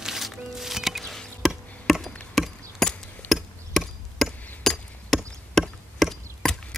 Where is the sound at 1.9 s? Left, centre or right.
Centre.